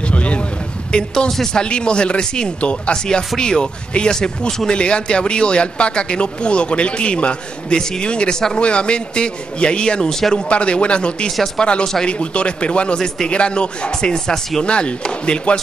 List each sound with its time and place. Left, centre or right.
0.1 s vehicle: left
0.9 s speech: left
1.6 s speech: left
14.1 s speech: centre
14.6 s speech: left